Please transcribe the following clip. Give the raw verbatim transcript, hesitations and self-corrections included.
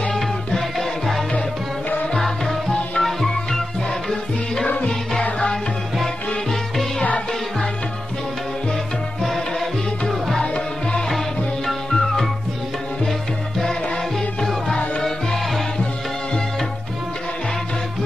වෙන්කඩගල පුර රමණී සදු සිළුමිණවන් ඇතිරිති අභිමන් සිල්වෙස්තර විදුහල් මෑණී සිල්වෙස්තර විදුහල් මෑණී.